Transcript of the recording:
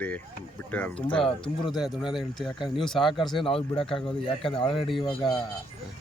ಬಿಟ್ಟು ತುಂಬ ತುಂಬ ಹೃದಯ ಧನ್ಯವಾದ ಹೇಳ್ತೀವಿ. ಯಾಕಂದ್ರೆ ನೀವು ಸಹಕರಿಸಿ ನಾವು ಬಿಡೋಕ್ಕಾಗೋದು. ಯಾಕಂದ್ರೆ ಆಲ್ರೆಡಿ ಇವಾಗ.